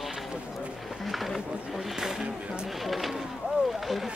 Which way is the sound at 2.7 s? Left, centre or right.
Centre.